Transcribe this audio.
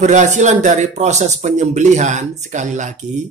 Keberhasilan dari proses penyembelihan, sekali lagi,